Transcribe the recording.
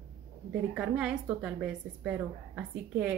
Dedicarme a esto tal vez, espero. Así que.